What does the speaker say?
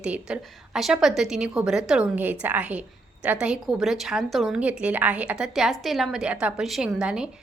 तर अशा पद्धतीने खोबरं तळून घ्यायचं आहे. तर आता हे खोबरं छान तळून घेतलेलं आहे. आता त्याच तेलामध्ये आता आपण शेंगदाणे.